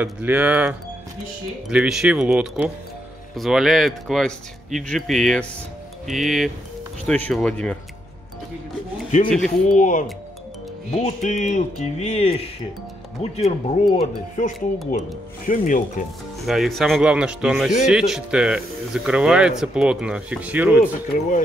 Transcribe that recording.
Для вещей в лодку. Позволяет класть и GPS, и что еще, Владимир? Телефон, бутылки, вещи, бутерброды, все что угодно, все мелкое. Да, и самое главное, что она сетчатая, закрывается плотно, фиксируется. Все закрывается.